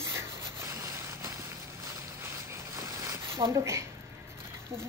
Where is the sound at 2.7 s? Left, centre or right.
Right.